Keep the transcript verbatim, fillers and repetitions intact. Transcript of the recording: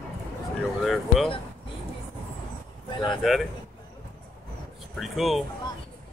See over there as well. Giant Daddy. It's pretty cool.